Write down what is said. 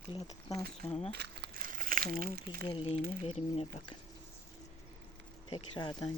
Uyguladıktan sonra şunun güzelliğini, verimine bakın. Tekrardan.